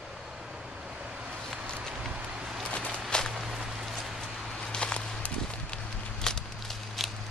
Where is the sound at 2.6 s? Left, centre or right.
Left.